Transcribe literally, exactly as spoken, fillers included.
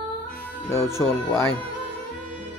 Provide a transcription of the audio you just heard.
Mellotron của Anh.